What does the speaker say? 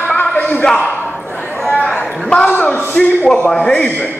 Bother you, God. My little sheep were behaving.